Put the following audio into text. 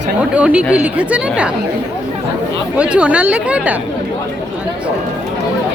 উনি কি লিখেছেন এটা? বলছি ওনার লেখা এটা?